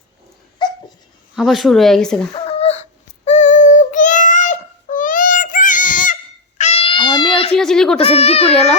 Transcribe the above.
আবার শুরু হয়ে গেছে গা। আমার মেয়েও চিলাচিলি করতেছে, কি করি এলা?